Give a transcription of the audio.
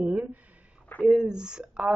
Is